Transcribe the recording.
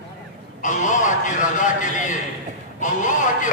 अल्लाह की रजा के लिए, अल्लाह की।